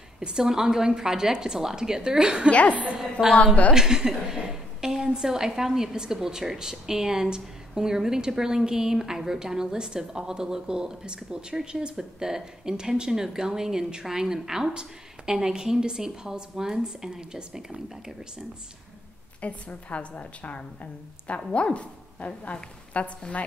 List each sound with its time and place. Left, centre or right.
0.2 s a woman's voice: centre
2.7 s a woman's voice: right
3.2 s a woman's voice: centre
19.4 s a woman's voice: left